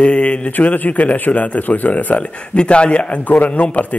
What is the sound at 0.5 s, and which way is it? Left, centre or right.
Speech, left.